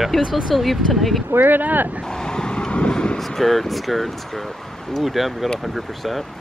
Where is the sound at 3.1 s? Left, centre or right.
Centre.